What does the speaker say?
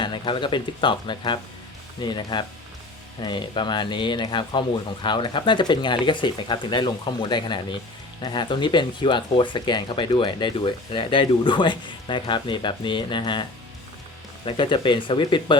นะครับ แล้วก็เป็น TikTok นะครับ นี่นะครับ นี่ประมาณนี้นะครับข้อมูลของเขานะครับ น่าจะเป็นงานลิขสิทธิ์นะครับ ถึงได้ลงข้อมูลได้ขนาดนี้นะฮะตรงนี้เป็น QR code สแกนเข้าไปด้วยได้ดูและได้ดูด้วยนะครับนี่แบบนี้นะฮะ แล้วก็จะเป็นสวิตช์ปิดเปิด